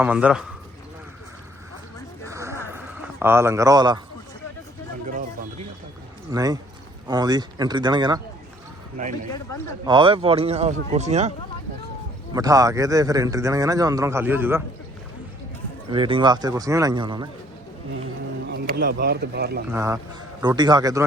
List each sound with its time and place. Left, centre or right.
0.0 s a man's voice: centre
2.3 s a sound: centre
6.3 s speech: centre
9.8 s speech: centre
12.3 s speech: centre
15.9 s speech: centre
18.4 s speech: right
19.7 s speech: centre